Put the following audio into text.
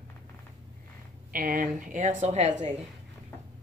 And it also has a